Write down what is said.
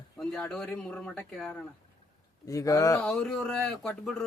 ಒಂದ್ 2.5 3 ಮಟ ಕೇಳಾರಣ. ಈಗ ಅವ್ರ ಇವ್ರ ಕೊಟ್ಬಿಡ್ರು.